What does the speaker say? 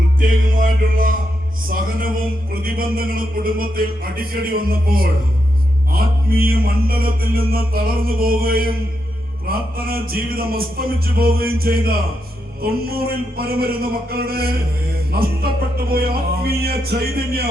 പ്രത്യേകമായിട്ടുള്ള സഹനവും പ്രതിബന്ധങ്ങളും കുടുംബത്തിൽ അടിക്കടി വന്നപ്പോൾ ആത്മീയ മണ്ഡലത്തിൽ നിന്ന് തളർന്നു പോവുകയും പ്രാർത്ഥനാ ജീവിതം അസ്തമിച്ചു പോവുകയും ചെയ്ത 90-ൽ പരം വരുന്ന മക്കളുടെ നഷ്ടപ്പെട്ടു പോയ ആത്മീയ ചൈതന്യം.